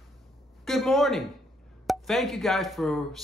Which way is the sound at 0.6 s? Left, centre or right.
Centre.